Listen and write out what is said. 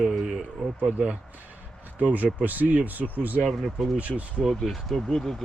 Опада. Хто вже посіяв суху землю, получив сходи, хто буде.